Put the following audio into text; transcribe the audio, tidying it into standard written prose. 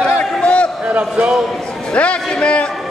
Back him up. Head up, Joe. Back it, man.